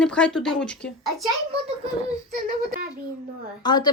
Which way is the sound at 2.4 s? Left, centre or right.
Right.